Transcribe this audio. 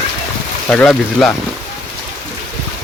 सगळा भिजला.